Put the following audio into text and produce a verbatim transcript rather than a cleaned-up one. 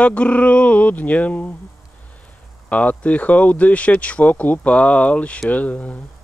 Grudniem, a ty hołdysie ćwoku pal się.